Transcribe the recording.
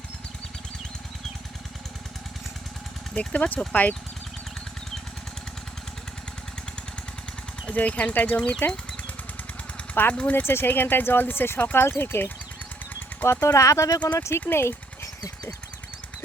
দেখতে পাচ্ছ পাইপ, ওই যে ওইখানটায় জমিতে পাট বুনেছে, সেইখানটায় জল দিচ্ছে সকাল থেকে। কত রাত হবে কোনো ঠিক নেই।